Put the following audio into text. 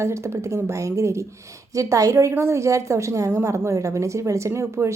എടുത്തപ്പോഴത്തേക്കിനും ഭയങ്കര എരി. ഇച്ചിരി തൈര് ഒഴിക്കണമെന്ന് വിചാരിച്ചത്, പക്ഷേ ഞാനങ്ങ് മറന്നു പോയി കേട്ടോ. പിന്നെ ഇച്ചിരി വെളിച്ചെണ്ണ ഉപ്പ് ഒഴിച്ച്.